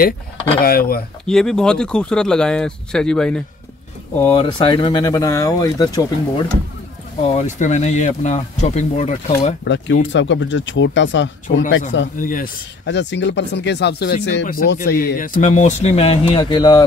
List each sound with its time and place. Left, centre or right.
0.6 s speech: left
1.2 s speech: centre
4.2 s speech: left
7.2 s speech: left
10.0 s speech: left
12.2 s speech: left
12.8 s speech: left; by 16.8 s centre